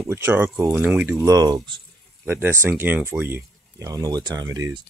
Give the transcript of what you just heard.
With charcoal, and then we do logs. Let that sink in for you. Y'all know what time it is.